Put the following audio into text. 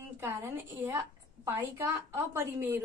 कारण यह पाई का अपरिमेय।